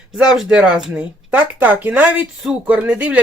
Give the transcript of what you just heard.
Завжди разний. Так, і навіть цукор, не дивлячись.